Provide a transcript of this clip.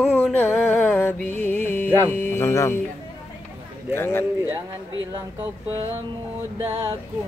Nabi. Zam. Zam, Zam. Jangan bilang kau pemudaku.